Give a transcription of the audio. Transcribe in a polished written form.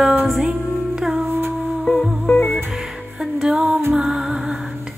Closing door, a door marked.